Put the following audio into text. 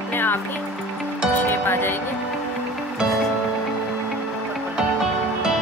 अपने आप ही शेप आ जाएगी।